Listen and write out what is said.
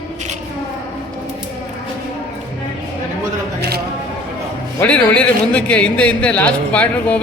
ಹೊಡೀರಿ ಹೊಡೀರಿ ಮುಂದಕ್ಕೆ, ಹಿಂದೆ ಹಿಂದೆ ಲಾಸ್ಟ್ ಬಾರ್ಡ್ರಿಗೆ ಹೋಗ್ಬೇಕು.